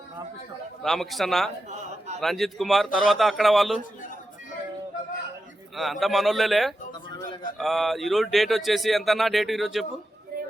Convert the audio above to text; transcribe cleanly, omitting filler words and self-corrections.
రామకృష్ణ, రంజిత్ కుమార్. తర్వాత అక్కడ వాళ్ళు అంతా మనోళ్ళేలే. ఈరోజు డేట్ వచ్చేసి ఎంతన్నా డేట్ ఈరోజు చెప్పు?